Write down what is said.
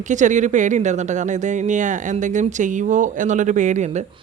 എനിക്ക് ചെറിയൊരു പേടിയുണ്ടായിരുന്നു കേട്ടോ. കാരണം ഇത് ഇനി എന്തെങ്കിലും ചെയ്യുമോ എന്നുള്ളൊരു പേടിയുണ്ട്.